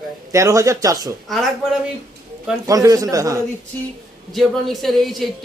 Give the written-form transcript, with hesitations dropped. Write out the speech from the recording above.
13,400। আর একবার আমি কনফিগারেশনটা বলে দিচ্ছি, জেব্রনিক্সের H80।